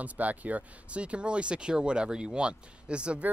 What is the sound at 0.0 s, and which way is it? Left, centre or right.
Speech, right.